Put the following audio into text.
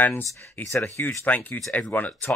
He said a huge thank you to everyone at Tottenham.